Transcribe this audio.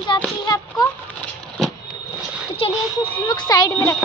जाती है आपको। तो चलिए इसे हम लोग साइड में रख।